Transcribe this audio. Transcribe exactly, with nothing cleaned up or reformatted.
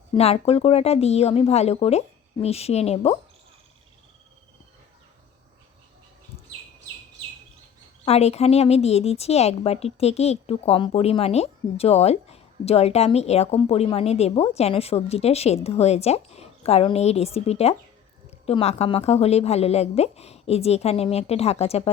নারকোল কোড়াটা দিয়েও আমি ভালো করে মিশিয়ে নেব। আর এখানে আমি দিয়ে দিচ্ছি এক বাটির থেকে একটু কম পরিমাণে জল। জলটা আমি এরকম পরিমাণে দেব যেন সবজিটা সেদ্ধ হয়ে যায়, কারণ এই রেসিপিটা একটু মাখা মাখা হলেই ভালো লাগবে। এই যে এখানে আমি একটা ঢাকা চাপা।